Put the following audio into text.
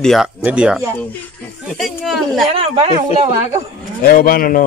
Dia, ni dia. Yana bana wula waga. O bana no.